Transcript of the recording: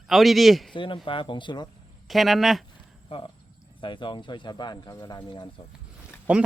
เอาดี ซื้อน้ำปลาผงชูรส ๆ แค่นั้นนะ ก็ใส่ซองช่วยชาวบ้านครับเวลามีงานศพ ผม